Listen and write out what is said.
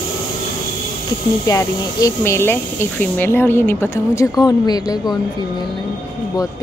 कितनी प्यारी है। एक मेल है, एक फीमेल है, और ये नहीं पता मुझे कौन मेल है कौन फीमेल है। बहुत।